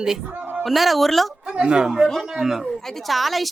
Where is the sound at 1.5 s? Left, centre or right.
Centre.